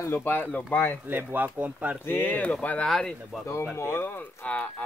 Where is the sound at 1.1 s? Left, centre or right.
Right.